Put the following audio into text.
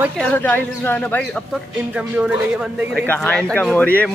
भाई कैसा जाहिल इंसान है भाई, अब तो इनकम भी होने लगी है बंदे की। कहाँ इनकम हो रही है?